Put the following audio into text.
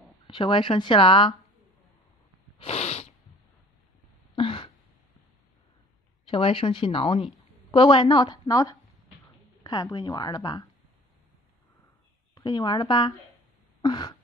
小乖生气了啊！小乖生气挠你，乖乖闹他闹他，看不跟你玩了吧？不跟你玩了吧？